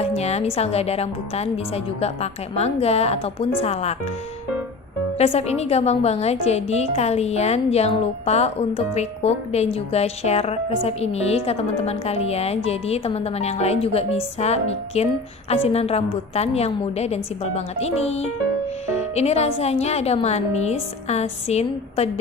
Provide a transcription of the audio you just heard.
Misal gak ada rambutan, bisa juga pakai mangga ataupun salak. Resep ini gampang banget, jadi kalian jangan lupa untuk recook dan juga share resep ini ke teman-teman kalian. Jadi teman-teman yang lain juga bisa bikin asinan rambutan yang mudah dan simpel banget ini. Ini rasanya ada manis, asin, pedas.